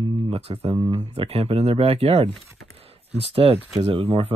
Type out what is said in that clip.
Looks like they're camping in their backyard instead because it was more fun.